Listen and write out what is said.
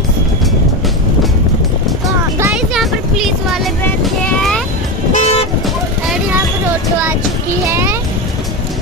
Guys यहाँ पर police वाले बैठे हैं और यहाँ पर ऑटो आ चुकी है।